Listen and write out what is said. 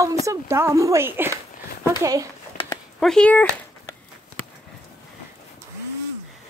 I'm so dumb. Wait. Okay. We're here.